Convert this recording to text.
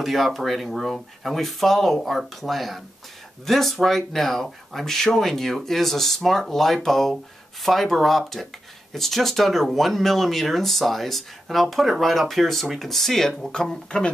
The operating room and we follow our plan. This right now I'm showing you is a SmartLipo fiber optic. It's just under 1 millimeter in size, and I'll put it right up here so we can see it. We'll come in.